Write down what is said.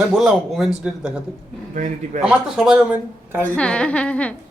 আমি বললাম women's day দেখাতে। আমার তো সবাই ওমেন।